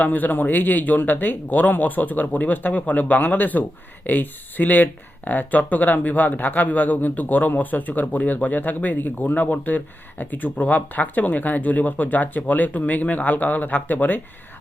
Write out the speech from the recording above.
মিজোরাম, এই যে এই জোনটাতে গরম অস্বস্তিকর পরিবেশ থাকবে। ফলে বাংলাদেশেও এই সিলেট, চট্টগ্রাম বিভাগ, ঢাকা বিভাগেও কিন্তু গরম অস্বস্তিকর পরিবেশ বজায় থাকবে। এদিকে ঘূর্ণাবর্তের কিছু প্রভাব থাকছে এবং এখানে জলীয় বাষ্প যাচ্ছে, ফলে একটু মেঘ মেঘ হালকা হালকা থাকতে পারে।